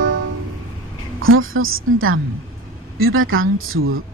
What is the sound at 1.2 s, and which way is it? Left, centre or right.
Speech, right.